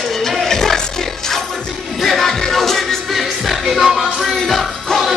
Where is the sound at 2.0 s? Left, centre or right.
Centre.